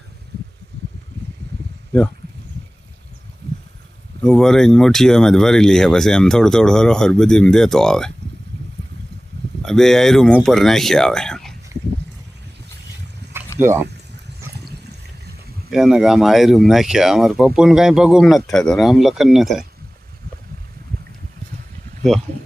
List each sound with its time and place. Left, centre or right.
0.7 s a sound: right
4.2 s speech: centre
9.6 s speech: centre
13.6 s speech: centre
15.7 s speech: centre